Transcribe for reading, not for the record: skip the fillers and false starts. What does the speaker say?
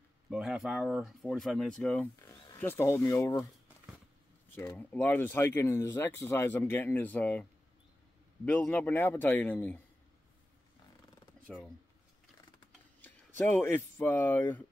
About a half hour, 45 minutes ago, just to hold me over. So a lot of this hiking and this exercise I'm getting is building up an appetite in me. So if